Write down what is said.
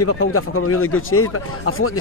Pulled off a couple of really good saves, but I thought in the